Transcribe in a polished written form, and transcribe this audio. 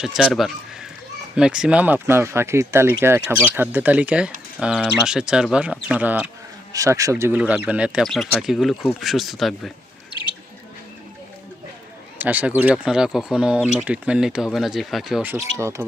চারবার ম্যাক্সিমাম আপনার পাখির তালিকায়, খাদ্য তালিকায় মাসে চারবার আপনারা শাকসবজিগুলো রাখবেন, এতে আপনার পাখিগুলো খুব সুস্থ থাকবে। আশা করি আপনারা কখনো অন্য ট্রিটমেন্ট নিতে হবে না যে পাখি অসুস্থ অথবা।